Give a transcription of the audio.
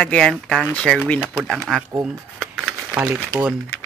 Again, kang Sherwin na pud ang akong paliton.